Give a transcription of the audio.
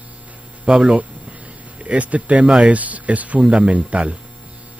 Pablo, este tema es fundamental.